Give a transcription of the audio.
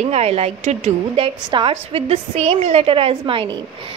I like to do that starts with the same letter as my name.